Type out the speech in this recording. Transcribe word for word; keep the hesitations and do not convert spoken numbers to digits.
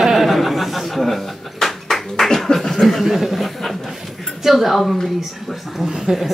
Till the album release, of course.